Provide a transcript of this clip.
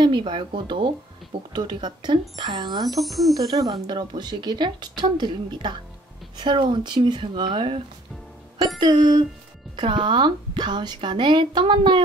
수세미 말고도 목도리 같은 다양한 소품들을 만들어 보시기를 추천드립니다. 새로운 취미생활 획득! 그럼 다음 시간에 또 만나요.